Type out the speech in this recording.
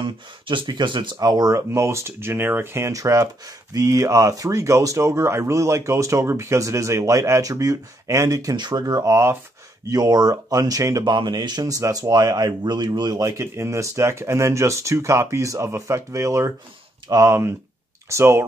Just because it's our most generic hand trap. The 3 Ghost Ogre, I really like Ghost Ogre because it is a light attribute and it can trigger off your Unchained Abominations. That's why I really, really like it in this deck. And then just 2 copies of Effect Veiler. So